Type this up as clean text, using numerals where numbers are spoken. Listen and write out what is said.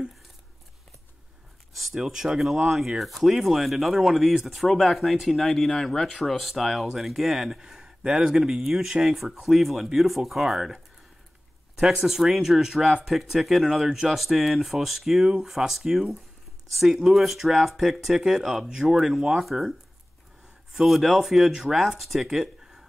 Still chugging along here. Cleveland, another one of these, the throwback 1999 retro styles. And again, that is going to be Yu Chang for Cleveland. Beautiful card. Texas Rangers draft pick ticket, another Justin Foscue. St. Louis draft pick ticket of Jordan Walker. Philadelphia draft ticket